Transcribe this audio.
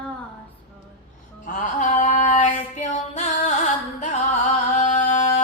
발병 난다.